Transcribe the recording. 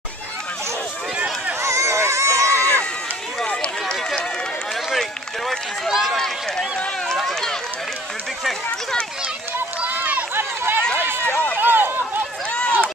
All right, everybody, get away from this. Levi, kick it. That way. Ready? Give it a big kick. Nice job.